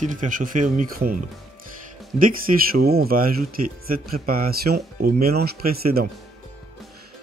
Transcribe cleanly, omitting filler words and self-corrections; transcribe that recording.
Le faire chauffer au micro-ondes. Dès que c'est chaud, on va ajouter cette préparation au mélange précédent.